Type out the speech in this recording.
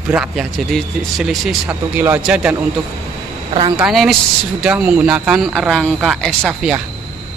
Berat ya, jadi selisih 1 kilo aja. Dan untuk rangkanya ini sudah menggunakan rangka ESAF ya.